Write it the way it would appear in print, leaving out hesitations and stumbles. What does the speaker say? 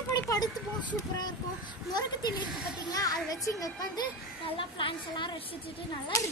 படுத்துப்போம், சூப்பராக இருக்கும். நொறுக்கு தீனி இருக்குது பார்த்தீங்களா, அதை வச்சு இங்கே உட்காந்து நல்லா பிளான்ஸ் எல்லாம் ரசிச்சுட்டு நல்லா.